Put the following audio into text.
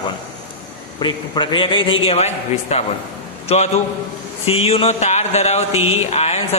પ્રક્રિયા કઈ થઈ કહેવાય? વિસ્થાપન. ચોથું, સીયુનો તાર ધરાવતી આયન.